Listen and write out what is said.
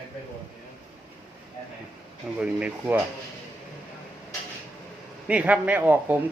มาเบิ่งในครัว นี่ครับแม่ออกผม